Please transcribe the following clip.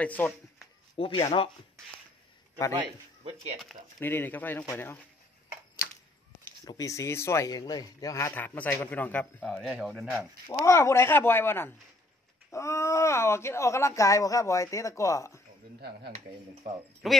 สด อูเพียเนาะ บาดนี้ เบิดแก๊สครับ นี่ๆๆ กาแฟน้ำข่อยเนี่ย เอา ลูกพี่สีซอยเองเลย เดี๋ยวหาถาดมาใส่ก่อนพี่น้องครับ อ้าว เนี่ยออกเดินทาง โอ้ ผู้ใดข้าบอยบ่นั่น อ๋อ ออกกิน ออกกำลังกายบ่ข้าบอย เตะตะกร้อ ออกเดินทางทางไกลมันต้องเฝ้า ลูกพี่